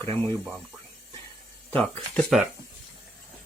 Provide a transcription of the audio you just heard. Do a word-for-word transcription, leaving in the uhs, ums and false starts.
Окремою банкою. Так, тепер.